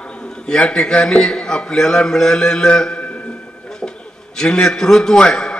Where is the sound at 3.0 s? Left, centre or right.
Left.